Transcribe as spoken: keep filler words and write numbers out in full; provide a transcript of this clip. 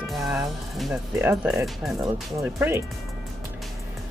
Survive. And that's the other eggplant that looks really pretty.